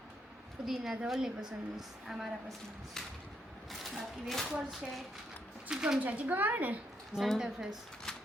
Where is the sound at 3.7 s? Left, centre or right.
Centre.